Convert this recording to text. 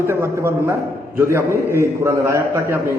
রাখতে পারবেন না যদি আপনি এই কোরআনের আয়াতটাকে আপনি।